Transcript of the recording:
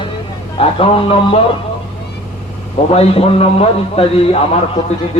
Account number, mobile phone নম্বর ইত্যাদি আমার প্রতিনিধি।